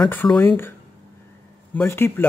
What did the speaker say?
Current flowing multiply.